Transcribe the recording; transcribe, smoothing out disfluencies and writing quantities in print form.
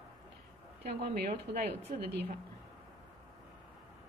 将光笔油涂在有渍的地方。